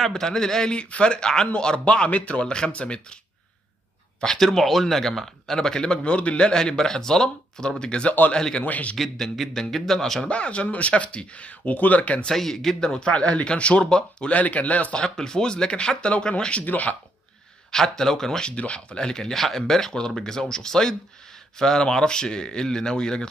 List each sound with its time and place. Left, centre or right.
0.0 s speech: centre
4.2 s speech: centre
8.6 s speech: left
8.9 s a man's voice: centre
10.2 s speech: left
12.3 s speech: centre
14.3 s speech: left
15.0 s speech: centre
16.6 s speech: left
17.6 s speech: centre
18.5 s speech: left